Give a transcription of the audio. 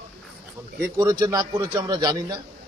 এখন কে করেছে না করেছে আমরা জানি না।